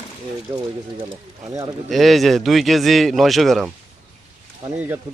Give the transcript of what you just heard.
এই যে 2 কেজি 900 গ্রাম।